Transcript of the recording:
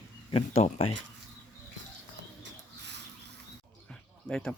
กันต่อไป ได้ทำ